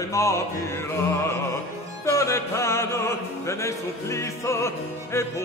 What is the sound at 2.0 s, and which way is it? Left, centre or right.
Music, centre.